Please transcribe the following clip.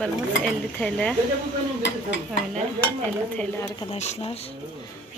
50 TL. Öyle 50 TL arkadaşlar.